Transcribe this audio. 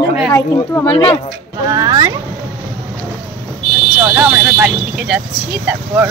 ভাই কিন্তু আমার না। চলো আমরা এবার বাড়ির দিকে যাচ্ছি, তারপর।